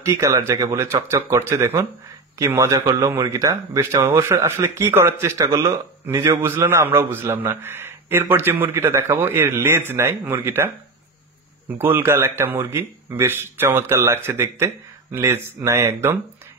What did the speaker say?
টি colour যাকে বলে, চকচক করছে। দেখুন কি মজা করলো মুরগিটা, বেশ অবশ্য আসলে কি করার চেষ্টা করলো নিজেও বুঝলো না, আমরাও বুঝলাম না। এরপর যে মুরগিটা দেখাবো, এর লেজ নাই মুরগিটা, গোলগাল একটা মুরগি, বেশ চমৎকার লাগছে দেখতে, লেজ নাই একদম।